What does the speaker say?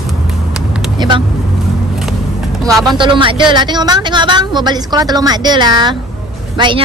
Ni bang. Wah, abang tolong mak dia lah. Tengok bang, tengok abang. Bawa balik sekolah tolong mak dia lah. Baiknya.